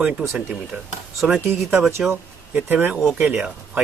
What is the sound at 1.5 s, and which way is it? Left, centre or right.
Speech, right.